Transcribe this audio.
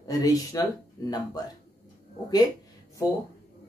rational number. Okay, for